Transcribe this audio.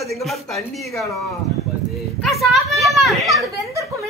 எங்க பாரு தண்ணியை காணோம். சாப்பிடலாமா? அது வெந்திருக்கும்.